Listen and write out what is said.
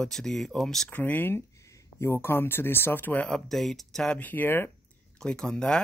To the home screen, you will come to the software update tab here. Click on that.